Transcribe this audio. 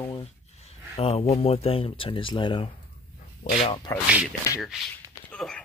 One more thing. Let me turn this light off. Well, I'll probably need it down here. Ugh.